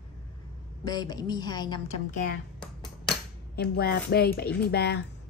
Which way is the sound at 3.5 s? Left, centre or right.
Left.